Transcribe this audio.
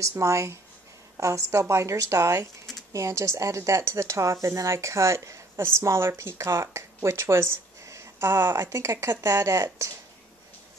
Used my Spellbinders die and just added that to the top, and then I cut a smaller peacock, which was, I think I cut that at